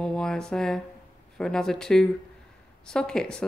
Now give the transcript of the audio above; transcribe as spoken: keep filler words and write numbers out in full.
More wires there for another two sockets. So.